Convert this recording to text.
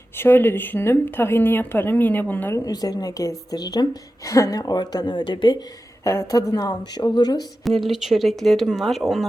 Şöyle düşündüm. Tahini yaparım. Yine bunların üzerine gezdiririm. Yani oradan öyle bir tadını almış oluruz. Peynirli çöreklerim var. Onlar.